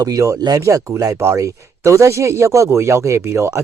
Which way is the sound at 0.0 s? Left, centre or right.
Right.